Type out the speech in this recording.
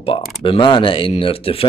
بمعنى ان ارتفاع.